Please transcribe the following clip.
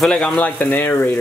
Feel like I'm like the narrator.